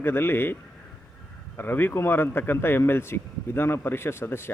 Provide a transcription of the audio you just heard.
ದಲ್ಲಿ ರವಿಕುಮಾರ್ ಅಂತಕ್ಕಂಥ MLC, ವಿಧಾನ ಪರಿಷತ್ ಸದಸ್ಯ.